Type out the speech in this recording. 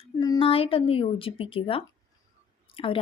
നന്നായിട്ടൊന്ന് യോജിപ്പിക്കുക. ആ ഒരു